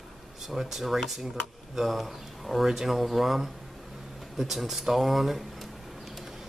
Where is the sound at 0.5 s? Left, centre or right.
Centre.